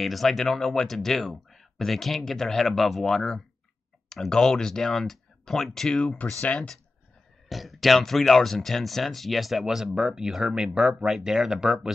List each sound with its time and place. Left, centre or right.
0.0 s speech: centre
6.4 s speech: left
7.4 s speech: centre